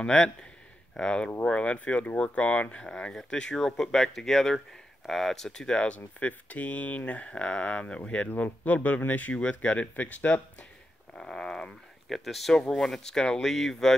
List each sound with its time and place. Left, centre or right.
0.0 s speech: centre
3.5 s speech: centre
5.9 s speech: left
8.6 s speech: left
11.1 s speech: centre
12.1 s speech: centre